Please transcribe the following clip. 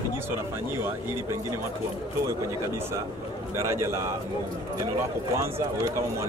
Figisu anafanyiwa ili pengine watu wamtoe kwenye kabisa daraja la ngumi. Neno lako kwanza, wewe kama.